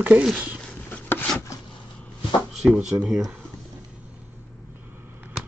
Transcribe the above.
Case. See what's in here.